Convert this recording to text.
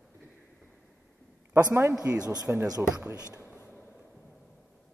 Was meint Jesus, wenn er so spricht?